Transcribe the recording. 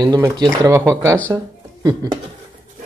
Yéndome aquí el trabajo a casa.